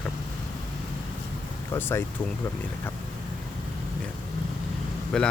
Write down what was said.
ครับ ก็ใส่ถุงแบบนี้เลยครับ เนี่ย เวลา